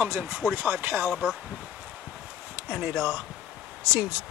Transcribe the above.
Comes in 45 caliber, and it seems